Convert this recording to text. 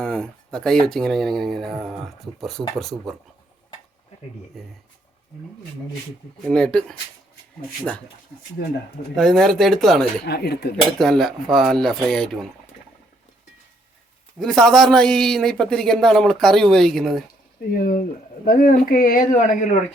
കൈ വെച്ച് ഇങ്ങനെ ഇങ്ങനെ ഇങ്ങനെ ഇങ്ങനെ. Super super super. റെഡിയായി. എണ്ണയിലിട്ടിട്ട് എന്നിട്ട് ഇതാ. ഇത് കണ്ടോ? അത് നേരത്തെ എടുത്തതാണല്ലേ? ആ, എടുത്തത്. എടുത്ത് നല്ല ഫ്രൈ ആയിട്ട് വന്നു. ഇതിൽ സാധാരണ ഈ നെയ്പ്പത്തിരിക്ക് എന്താണ് നമ്മൾ കറി ഉപയോഗിക്കുന്നത്? അയ്യോ, അത് നമുക്ക് ഏത് വേണമെങ്കിലും.